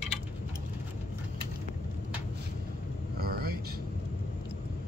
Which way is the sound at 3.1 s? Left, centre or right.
Right.